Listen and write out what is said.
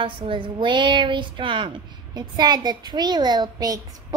House was very strong. Inside the three little pigs.